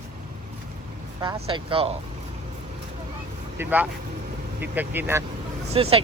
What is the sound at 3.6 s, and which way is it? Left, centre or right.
Speech, centre.